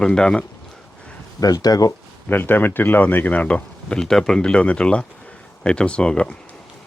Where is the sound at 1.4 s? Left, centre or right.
Left.